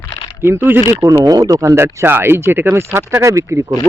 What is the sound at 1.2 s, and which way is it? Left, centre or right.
Speech, right.